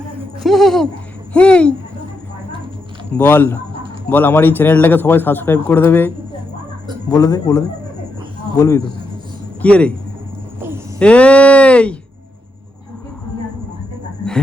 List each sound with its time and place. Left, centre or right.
0.2 s a sound: centre
1.3 s speech: centre
3.1 s a man's voice: centre
11.0 s speech: centre